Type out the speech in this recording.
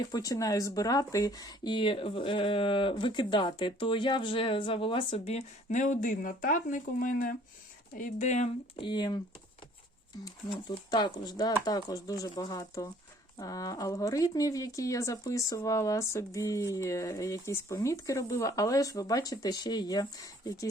Їх починаю збирати і викидати, то я вже завела собі не один нотатник у мене йде. І, ну, тут також, да, також дуже багато алгоритмів, які я записувала собі, якісь помітки робила, але ж ви бачите, ще є якісь.